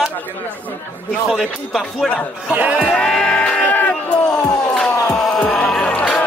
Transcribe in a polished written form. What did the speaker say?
Hijo de puta, fuera.